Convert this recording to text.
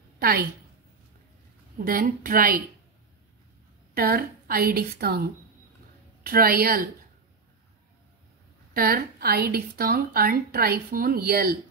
Tie. Then try, ter, I diphthong. Trial, ter, I diphthong and triphone L.